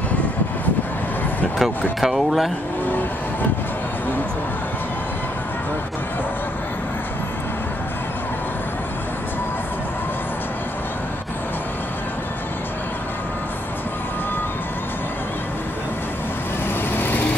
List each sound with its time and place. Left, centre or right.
1.6 s speech: centre
16.9 s vehicle: left